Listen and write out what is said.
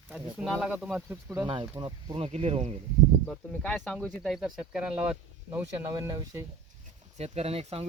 काय दिसून आला का तुम्हाला थ्रिप्स कुठं? नाही, पुन्हा पूर्ण क्लिअर होऊन गेले. बरं, तुम्ही काय सांगू इच्छिता इतर शेतकऱ्यांना 999 विषयी? शेतकऱ्यांना एक सांगू.